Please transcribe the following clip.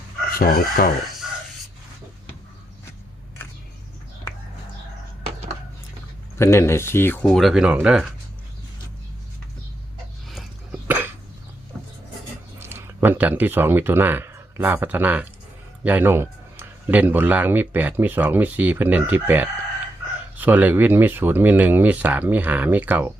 29 เพิ่นเน้นให้สี่คู่แล้วพี่น้องเด้อ วันจันทร์ที่ 2 มิถุนา ลาวพัฒนา ยายนง เด่นบนล่างมี 8 มี 2 มี 4 เพิ่นเน้นที่ 8 ส่วนเลขวินมี 0 มี 1 มี 3 มี 5 มี 9